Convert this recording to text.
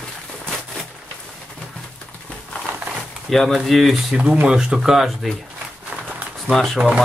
Я надеюсь и думаю, что каждый с нашего